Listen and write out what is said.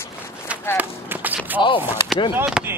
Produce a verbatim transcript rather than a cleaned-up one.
Oh my goodness.